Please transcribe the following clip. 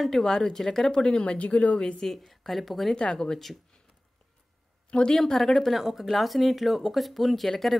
వారు జీలకర్ర పొడిని మజ్జిగలో వేసి కలుపుకొని తాగవచ్చు. ఉదయం పరగడుపున ఒక గ్లాసు నీటిలో ఒక స్పూన్ జీలకర్ర.